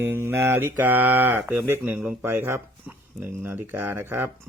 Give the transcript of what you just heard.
1 นาฬิกาเติมเลข1ลงไปครับ1 นาฬิกานะครับ